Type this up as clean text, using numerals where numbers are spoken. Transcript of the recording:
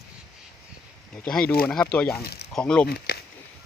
เดี๋ยวจะให้ดูนะครับตัวอย่างของลม